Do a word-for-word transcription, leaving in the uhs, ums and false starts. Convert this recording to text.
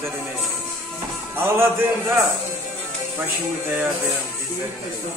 Ağladığımda başımı dayadım dizlerine.